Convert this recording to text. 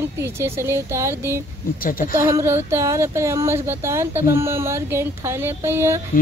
पीछे से नहीं उतार दी। अच्छा। तो हम रोतान अपने अम्मा से बताएं, तब अम्मा मर गई थाने पे यहाँ।